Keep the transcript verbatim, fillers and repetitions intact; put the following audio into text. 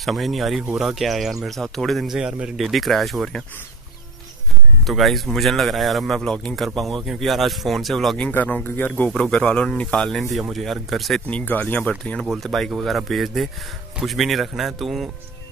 समझ नहीं आ रही हो रहा क्या है यार मेरे साथ। थोड़े दिन से यार मेरे डेली क्रैश हो रहे हैं। तो गाइस मुझे नहीं लग रहा है यार अब मैं व्लॉगिंग कर पाऊंगा, क्योंकि यार आज फ़ोन से व्लॉगिंग कर रहा हूँ, क्योंकि यार गोप्रो घर वालों ने निकालने नहीं दिया मुझे यार। घर से इतनी गालियाँ पड़ रही हैं ना, बोलते बाइक वगैरह बेच दे, कुछ भी नहीं रखना है तू।